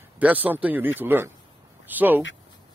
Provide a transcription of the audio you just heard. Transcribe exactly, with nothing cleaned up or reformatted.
That's something you need to learn. So,